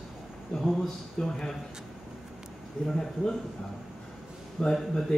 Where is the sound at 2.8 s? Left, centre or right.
Centre.